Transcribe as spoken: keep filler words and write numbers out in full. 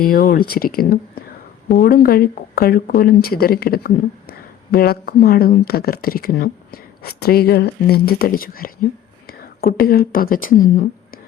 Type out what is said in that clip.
ഒളിച്ചിരിക്കുന്നു. ഓടും കഴി കഴുക്കോലും ചിതറിക്കിടക്കുന്നു. വിളക്കുമാടവും തകർത്തിരിക്കുന്നു. സ്ത്രീകൾ നെഞ്ചത്തടിച്ചു കരഞ്ഞു. കുട്ടികൾ പകച്ചു നിന്നു.